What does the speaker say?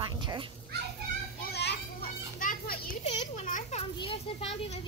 Find her. Well, that's what you did when I found you. I said, found you.